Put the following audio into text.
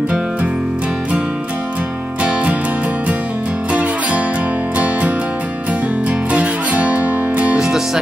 This is the